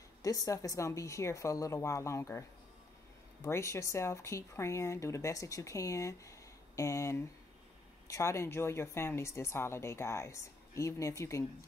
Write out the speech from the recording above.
This stuff is going to be here for a little while longer. Brace yourself, keep praying, do the best that you can, and try to enjoy your families this holiday, guys. Even if you can.